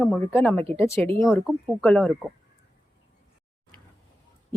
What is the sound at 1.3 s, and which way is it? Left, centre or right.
Speech, centre.